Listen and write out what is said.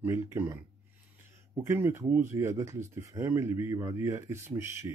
ملك من. وكلمة whose هي أداة الاستفهام اللي بيجي بعديها اسم الشيء.